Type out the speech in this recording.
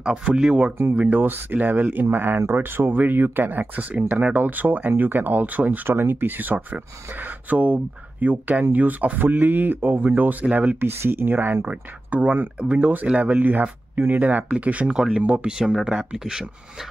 A fully working Windows 11 in my Android, so where you can access internet also, and you can also install any PC software. So you can use a fully Windows 11 PC in your Android. To run Windows 11, you need an application called LimboPC Emulator application.